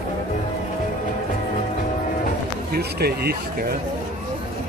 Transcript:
Hier stehe ich, gell?